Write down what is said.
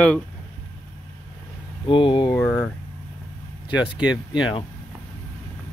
Or just give, you know,